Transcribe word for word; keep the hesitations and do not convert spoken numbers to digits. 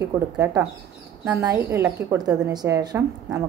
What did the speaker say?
കൊടുക്കുക കേട്ടോ. നന്നായി ഇളക്കി കൊടുത്തതിന് ശേഷം നമുക്ക്.